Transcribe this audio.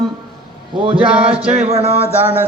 पूजाश्चैव न जाण.